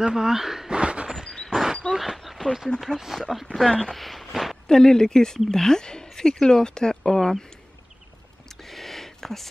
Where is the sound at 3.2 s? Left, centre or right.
Centre.